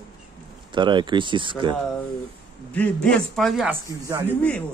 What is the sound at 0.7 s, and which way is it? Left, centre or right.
Speech, centre.